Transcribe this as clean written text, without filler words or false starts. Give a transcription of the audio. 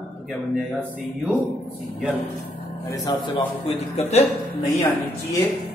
तो क्या बन जाएगा CuCl। मेरे हिसाब से आपको कोई दिक्कत नहीं आनी चाहिए।